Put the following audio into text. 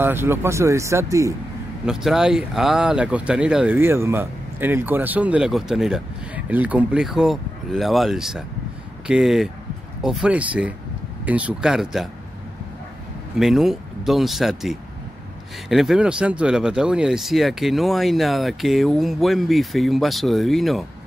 Los pasos de Sati nos trae a la costanera de Viedma, en el corazón de la costanera, en el complejo La Balsa, que ofrece en su carta menú Don Sati. El enfermero santo de la Patagonia decía que no hay nada que un buen bife y un vaso de vino.